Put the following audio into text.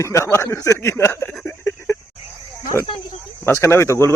না মানুষের কিনা। মাঝখানে ওই তো গোল।